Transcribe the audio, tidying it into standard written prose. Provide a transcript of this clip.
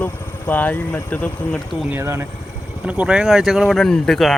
പായും മറ്റതൊക്കെ ഇങ്ങോട്ട് തൂങ്ങിയതാണ്. അങ്ങനെ കുറേ കാഴ്ചകൾ ഇവിടെ ഉണ്ട്.